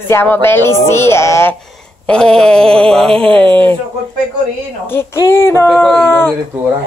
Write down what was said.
Siamo belli, sì, eh. Col pecorino. Chicchino. Col pecorino addirittura.